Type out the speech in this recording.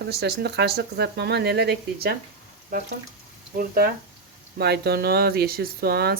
Arkadaşlar şimdi karışık kızartmama neler ekleyeceğim. Bakın burada maydanoz, yeşil soğan,